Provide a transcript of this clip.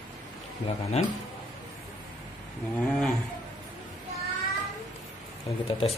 Sebelah kanan. Nah, kalau kita tes.